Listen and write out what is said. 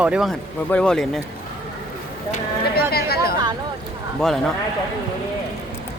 ได้ว่าหันบ่ได้เว้าเล่นเนี่ย จะเป็นแฟนกันเหรอ บ่ล่ะเนาะ